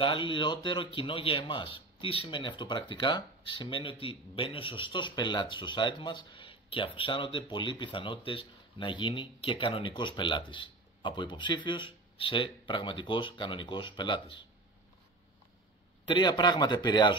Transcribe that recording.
Καταλληλότερο κοινό για εμάς. Τι σημαίνει αυτό πρακτικά; Σημαίνει ότι μπαίνει ο σωστός πελάτης στο site μας και αυξάνονται πολύ πιθανότητες να γίνει και κανονικός πελάτης. Από υποψήφιος σε πραγματικός κανονικός πελάτης. Τρία πράγματα επηρεάζουν.